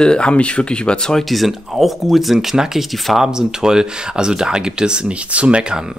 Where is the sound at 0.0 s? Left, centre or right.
Left.